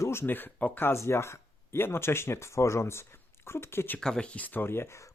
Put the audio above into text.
Różnych okazjach, jednocześnie tworząc krótkie, ciekawe historie.